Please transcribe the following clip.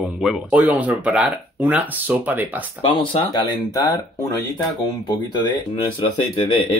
Con huevos. Hoy vamos a preparar una sopa de pasta. Vamos a calentar una ollita con un poquito de nuestro aceite de